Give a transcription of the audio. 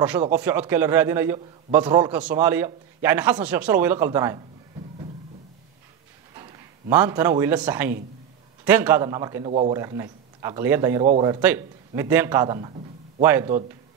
Doorashada qofkii codka la raadinayo, batroolka Soomaaliya, yani Xasan Sheekh shalay way la qaldanaayeen, maantana way la saxan yihiin. Teen qaadanaa marka? Inagu waa wareernay, caqliyadan yar waa wareertay, mideen qaadana waayo dood.